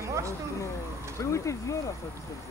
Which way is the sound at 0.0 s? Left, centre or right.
Right.